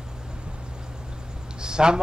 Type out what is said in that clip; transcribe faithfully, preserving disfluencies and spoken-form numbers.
Some